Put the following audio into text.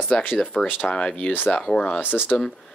That's actually the first time I've used that horn on a system.